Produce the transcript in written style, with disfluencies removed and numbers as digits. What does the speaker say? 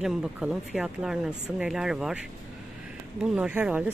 Bakalım fiyatlar nasıl, neler var. Bunlar herhalde.